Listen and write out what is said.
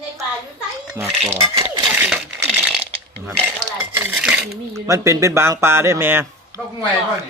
ในป่าอยู่ไส มากอนะครับ มันเป็นบางปลาได้แม่ บักห่วยบ่นี่